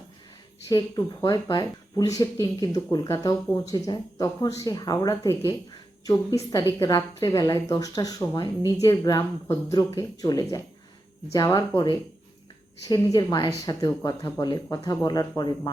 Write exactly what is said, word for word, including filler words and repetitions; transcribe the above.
সে একটু ভয় পায়। পুলিশের টিম কিন্তু কলকাতাও পৌঁছে যায়। তখন সে হাওড়া থেকে চব্বিশ তারিখ রাত্রেবেলায় দশটার সময় নিজের গ্রাম ভদ্রকে চলে যায়। যাওয়ার পরে সে নিজের মায়ের সাথেও কথা বলে। কথা বলার পরে মা।